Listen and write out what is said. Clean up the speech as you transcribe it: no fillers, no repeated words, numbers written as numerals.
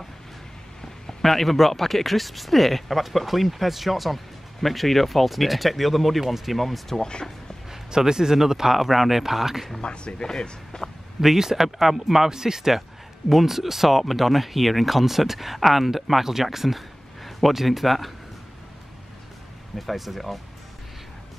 I even brought a packet of crisps today. I've had to put clean Pez shorts on. Make sure you don't fall today. Need to take the other muddy ones to your mum's to wash. So this is another part of Roundhay Park. Massive it is. They used to. My sister once saw Madonna here in concert and Michael Jackson. What do you think to that? My face says it all.